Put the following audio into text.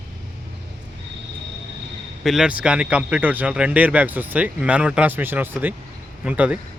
Pillars కానీ complete original. రెండు air bags వస్తాయి. మాన్యువల్ ట్రాన్స్మిషన్ వస్తుంది, ఉంటుంది.